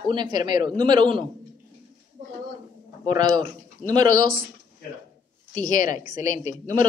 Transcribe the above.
Un enfermero. Número 1. Borrador. Borrador. Número 2. Tijera. Tijera, excelente. Número